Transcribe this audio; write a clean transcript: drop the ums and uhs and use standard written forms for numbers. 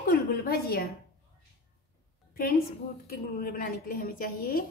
गुलगुल भजिया। Friends, boot के गुलगुले बनाने के लिए हमें चाहिए।